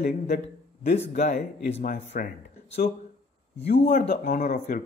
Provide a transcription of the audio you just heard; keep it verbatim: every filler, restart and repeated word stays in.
That this guy is my friend. So you are the owner of your